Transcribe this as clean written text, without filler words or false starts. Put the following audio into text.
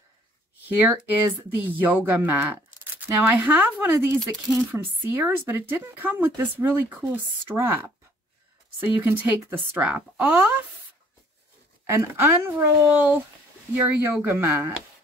Here is the yoga mat. Now I have one of these that came from Sears, but it didn't come with this really cool strap. So you can take the strap off and unroll your yoga mat.